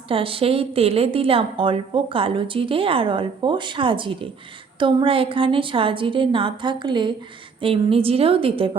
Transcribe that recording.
সেই তেলে দিলাম অল্প কালো জিরে আর অল্প জিরে। তোমরা এখানে জিরে না থাকলে এমনি জিরেও দিতে পারো।